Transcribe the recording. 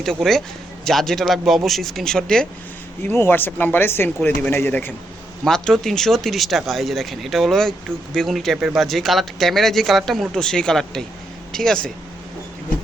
করে যার যেটা লাগবে অবশ্যই স্ক্রিনশট দিয়ে ইমো হোয়াটসঅ্যাপ নাম্বারে সেন্ড করে দিবেন। এই যে দেখেন, মাত্র 330 টাকা। এই যে দেখেন, এটা হলো একটু বেগুনি টাইপের, বা যে কালার ক্যামেরায় যে কালারটা মূলত সেই কালারটাই, ঠিক আছে।